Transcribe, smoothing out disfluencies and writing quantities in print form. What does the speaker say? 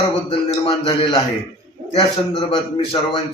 बद्दल निर्माण झालेला आहे. त्या संदर्भात मी सर्वांची.